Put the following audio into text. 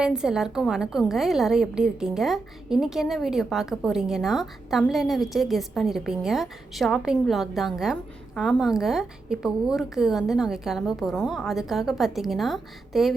Friends எல்லாருக்கும் வணக்கங்க. எல்லோரும் எப்படி இருக்கீங்க? இன்றைக்கி என்ன வீடியோ பார்க்க போகிறீங்கன்னா, தமிழ் வச்சு கெஸ் பண்ணியிருப்பீங்க. ஷாப்பிங் vlog தாங்க. ஆமாங்க, இப்போ ஊருக்கு வந்து நாங்கள் கிளம்ப போகிறோம். அதுக்காக பார்த்திங்கன்னா.